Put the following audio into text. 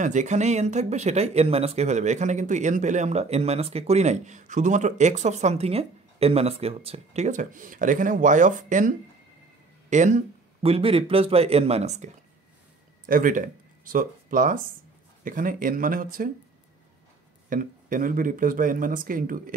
হ্যাঁ, যেখানেই এন থাকবে সেটাই এন মাইনাস কে হয়ে যাবে। এখানে কিন্তু এন পেলে আমরা এন মাইনাস কে করি নাই, শুধুমাত্র এক্স অফ সামথিংয়ে এন মাইনাস কে হচ্ছে, ঠিক আছে? আর এখানে y of n, n will be replaced by n minus k every time. So plus এখানে এন মানে হচ্ছে n will be replaced by n minus k into.